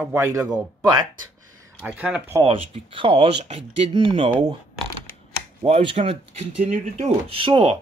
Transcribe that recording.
A while ago, but I kind of paused because I didn't know what I was going to continue to do. So,